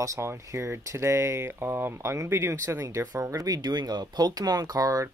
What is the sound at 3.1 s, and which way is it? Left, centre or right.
Speech, right.